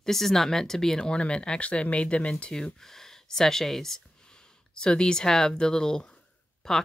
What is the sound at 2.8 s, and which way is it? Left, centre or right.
Speech, centre.